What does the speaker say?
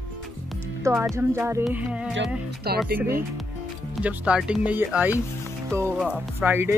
तो आज हम जा रहे हैं जब स्टार्टिंग में ये आई तो फ्राइडे।